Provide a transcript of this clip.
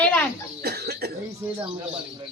தயவு செய்து அமைதியா.